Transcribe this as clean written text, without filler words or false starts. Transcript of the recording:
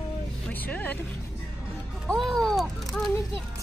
We should. Oh, I want to get.